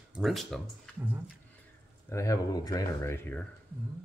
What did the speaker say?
Rinse them. And I have a little drainer right here.